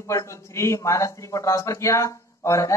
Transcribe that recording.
Equal to 3 -3 को transfer किया और।